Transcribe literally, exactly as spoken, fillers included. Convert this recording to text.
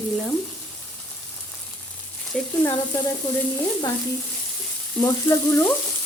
দিলাম। একটু নাড়াচাড়া করে নিয়ে বাকি মশলাগুলো।